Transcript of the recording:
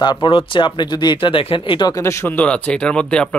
তারপর হচ্ছে আপনি যদি এটা দেখেন, এটাও কিন্তু সুন্দর আছে। এটার মধ্যে আপনার